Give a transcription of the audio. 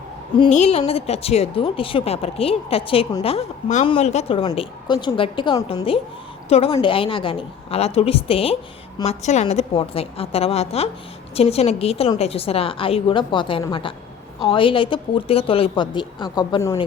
నీళ్ళు అన్నది టచ్ చేయొద్దు, టిష్యూ పేపర్కి టచ్ చేయకుండా మామూలుగా తుడవండి. కొంచెం గట్టిగా ఉంటుంది, తుడవండి అయినా కానీ. అలా తుడిస్తే మచ్చలు అన్నది పోతాయి. ఆ తర్వాత చిన్న చిన్న గీతలు ఉంటాయి చూసారా, అవి కూడా పోతాయి అన్నమాట. ఆయిల్ అయితే పూర్తిగా తొలగిపోద్ది ఆ కొబ్బరి నూనె.